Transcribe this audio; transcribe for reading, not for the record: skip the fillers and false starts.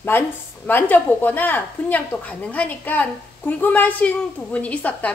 만져보거나 분양도 가능하니까 궁금하신 부분이 있었다면.